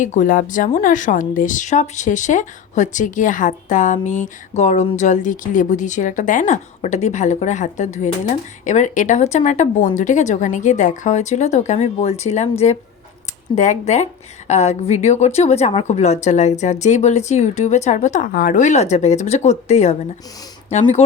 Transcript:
গোলাপ জামুন আর সন্দেশ। সব শেষে হচ্ছে গিয়ে হাতটা আমি গরম জল দিয়ে কি লেবু দিয়েছিল একটা দেয় না, ওটা দিয়ে ভালো করে হাতটা ধুয়ে নিলাম। এবার এটা হচ্ছে আমার একটা বন্ধু, ঠিক আছে, ওখানে গিয়ে দেখা হয়েছিল, তো ওকে আমি বলছিলাম যে দেখ দেখ ভিডিও করছি, ও বলছে আমার খুব লজ্জা লাগছে। আর যেই বলেছি ইউটিউবে ছাড়বো তো আরোই লজ্জা পেয়ে গেছে, বলছে করতেই হবে না, আমি।